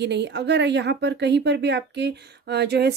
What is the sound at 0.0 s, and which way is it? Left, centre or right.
Speech, right.